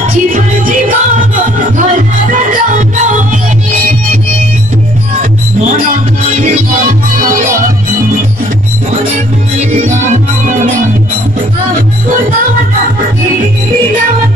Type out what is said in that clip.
ଜୀବନ ଜୀବନ।